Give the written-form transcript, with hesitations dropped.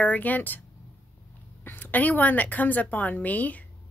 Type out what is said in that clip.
Arrogant. Anyone that comes up on me,